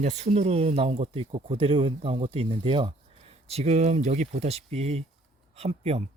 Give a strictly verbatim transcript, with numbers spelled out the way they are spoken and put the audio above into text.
그냥 순으로 나온 것도 있고 그대로 나온 것도 있는데요. 지금 여기 보다시피 한 뼘.